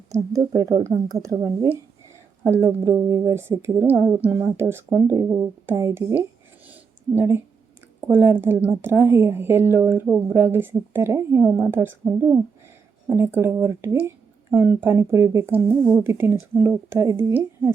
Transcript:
ತಂದು petrol bunk ಹತ್ರ ಬಂದ್ವಿ. ಅಲ್ಲೊಬ್ಬರು ವ್ಯೂವರ್ ಸಿಕ್ಕಿದ್ರು, ಅವ್ರನ್ನ ಮಾತಾಡಿಸ್ಕೊಂಡು ಇವಾಗ ಹೋಗ್ತಾ ಇದ್ದೀವಿ. ನೋಡಿ, ಕೋಲಾರದಲ್ಲಿ ಮಾತ್ರ ಎಲ್ಲೋದ್ರು ಒಬ್ಬರಾಗಲಿ ಸಿಗ್ತಾರೆ. ಇವಾಗ ಮಾತಾಡಿಸ್ಕೊಂಡು ಮನೆ ಕಡೆ ಹೊರಟ್ವಿ. ಅವ್ನು ಪಾನಿಪುರಿ ಬೇಕಂದು ಗೋಬಿ ತಿನ್ನಿಸ್ಕೊಂಡು ಹೋಗ್ತಾ ಇದ್ದೀವಿ.